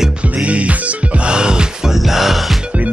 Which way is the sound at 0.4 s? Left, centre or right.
Right.